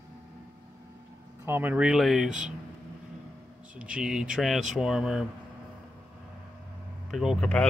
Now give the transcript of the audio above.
Common relays. It's a GE transformer, big old capacitor.